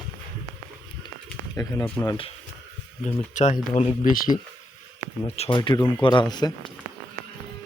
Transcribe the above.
এখানে আপনার জমির চাহিদা অনেক বেশি। আপনার 6টি রুম করা আছে।